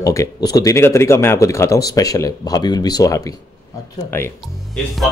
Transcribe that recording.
Okay, उसको देने का तरीका मैं आपको दिखाता हूँ, स्पेशल है, भाभी will be so happy. अच्छा। आइए।